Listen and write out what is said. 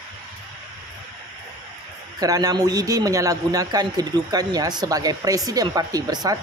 Kerana Muhyiddin menyalahgunakan kedudukannya sebagai Presiden Parti Bersatu.